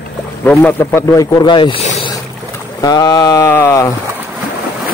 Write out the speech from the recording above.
Romat dapat 2 ekor guys. Ah.